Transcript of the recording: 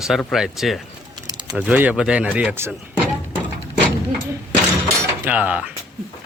Surprise છે, જોઈએ બધા એના રિએક્શન. હા.